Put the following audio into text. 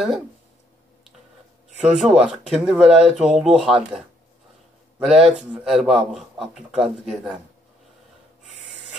Sözü var. Kendi velayeti olduğu halde. Velayet erbabı Abdülkadir Geylani.